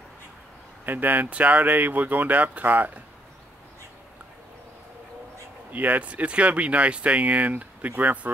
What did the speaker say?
And then Saturday we're going to Epcot. Yeah, it's gonna be nice staying in the Grand.